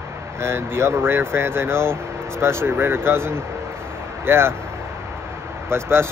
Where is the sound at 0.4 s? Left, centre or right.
Right.